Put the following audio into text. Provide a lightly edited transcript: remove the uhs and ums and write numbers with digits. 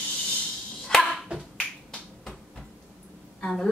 And the